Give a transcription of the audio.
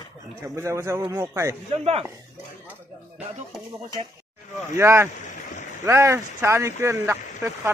Cha·bo, cha·bo, cha·bo, mokai. Ia, la, cha·ani kren dakpe.